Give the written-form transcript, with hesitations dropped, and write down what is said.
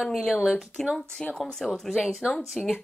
One Million Lucky, que não tinha como ser outro, gente, não tinha.